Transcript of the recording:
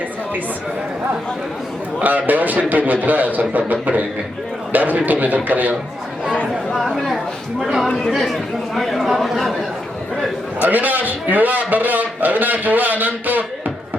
Please. ಆ dancing team ಇದ್ರೆ ಸ್ವಲ್ಪ ಬಂದ್ಬಿಡಿ ಹಂಗೆ. ಡ್ಯಾನ್ಸಿಂಗ್ ಟೀಮ್ ಇದ್ರೆ ಕರೆಯೋ. ಅವಿನಾಶ್ ಯುವ ಬರ್ರೋ, ಅವಿನಾಶ್ ಯುವ ಅನಂತು.